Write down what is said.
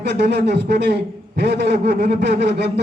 నిర్ణయం తీసుకొని పేదలకు, నిరుపేదలకు.